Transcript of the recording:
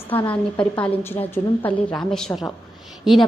సంస్థానాన్ని పరిపాలించిన జనుంపల్లి రామేశ్వరరావు. ఈయన